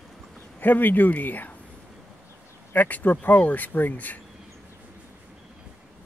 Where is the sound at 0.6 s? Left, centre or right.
Left.